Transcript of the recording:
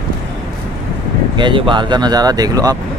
क्या जी बाहर का नज़ारा देख लो आप।